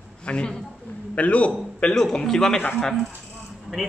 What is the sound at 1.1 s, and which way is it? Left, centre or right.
Speech, left.